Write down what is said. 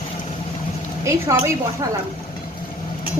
এই সবই বসালাম।